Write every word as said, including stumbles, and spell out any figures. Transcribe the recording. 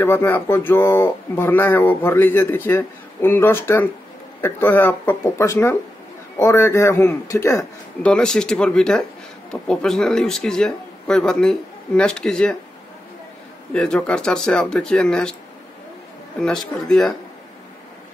के बाद में आपको जो भरना है वो भर लीजिए। देखिए विंडोज टेन एक तो है आपका प्रोफेशनल और एक है होम, ठीक है, दोनों sixty four bit है, तो प्रोफेशनल यूज कीजिए, कोई बात नहीं। नेक्स्ट कीजिए, ये जो कर्सर से आप देखिए नेक्स्ट नेक्स्ट कर दिया।